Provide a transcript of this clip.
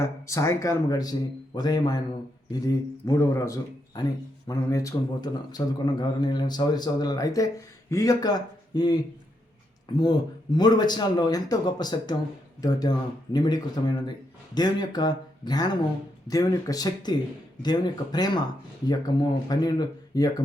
సాయంకాలం గడిచి ఉదయం ఆయను. ఇది మూడవ రోజు అని మనం నేర్చుకొని పోతున్నాం, చదువుకున్నాం గౌరవనీయులైన సోదరి సోదరులు. అయితే ఈ యొక్క ఈ మూడు వచనాల్లో ఎంతో గొప్ప సత్యం నిమిడీకృతమైనది. దేవుని యొక్క జ్ఞానము, దేవుని యొక్క శక్తి, దేవుని యొక్క ప్రేమ ఈ యొక్క 12 ఈ యొక్క.